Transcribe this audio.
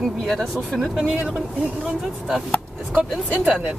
Wie ihr das so findet, wenn ihr hier hinten drin sitzt. Es kommt ins Internet.